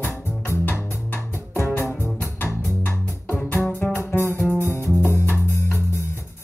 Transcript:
(no speech)